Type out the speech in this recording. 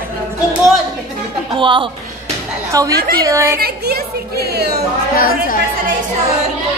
Kumon! Wow. Kawiti, oy. Idea si Kim. Impersonation.